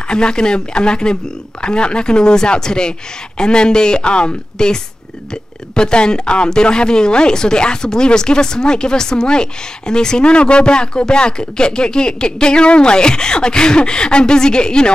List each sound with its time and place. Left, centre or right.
0.1 s speech: left